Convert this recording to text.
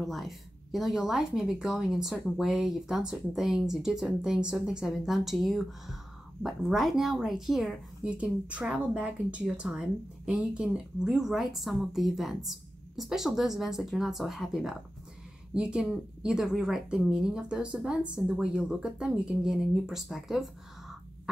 Life. You know, your life may be going in a certain way, you've done certain things, you did certain things, certain things have been done to you. But right now, right here, you can travel back into your time and you can rewrite some of the events, especially those events that you're not so happy about. You can either rewrite the meaning of those events and the way you look at them, you can gain a new perspective.